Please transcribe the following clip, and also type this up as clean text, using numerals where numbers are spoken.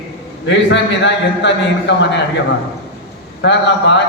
వ్యవసాయం మీద ఎంత నీ ఇన్కమ్ అని అడిగేవారు. సార్, నాకు బాగా.